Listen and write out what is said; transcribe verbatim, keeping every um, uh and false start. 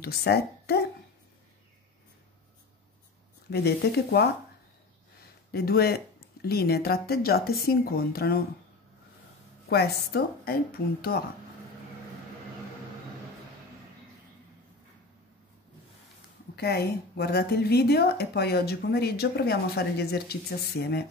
sette. Vedete che qua le due linee tratteggiate si incontrano. Questo è il punto A. Ok? Guardate il video e poi oggi pomeriggio proviamo a fare gli esercizi assieme.